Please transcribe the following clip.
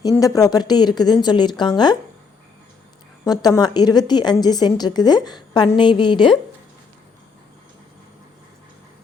இந்த ப்ராப்பர்ட்டி இருக்குதுன்னு சொல்லியிருக்காங்க. மொத்தமாக 25 சென்ட் இருக்குது. பண்ணை வீடு.